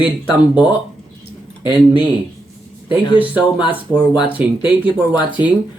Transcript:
With Tambo and me. Thank you so much for watching. Thank you for watching.